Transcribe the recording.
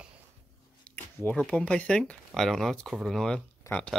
Water pump, I think. I don't know, it's covered in oil. Can't tell.